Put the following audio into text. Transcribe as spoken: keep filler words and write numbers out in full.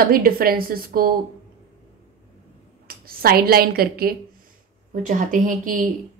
सभी डिफरेंसेस को साइडलाइन करके वो चाहते हैं कि।